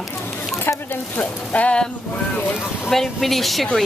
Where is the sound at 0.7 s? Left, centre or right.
Left.